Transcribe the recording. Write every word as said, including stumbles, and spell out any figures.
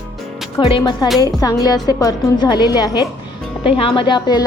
खडे मसाले चांगले असे परतून झालेले आहेत. आता ह्यामध्ये आपल्याला.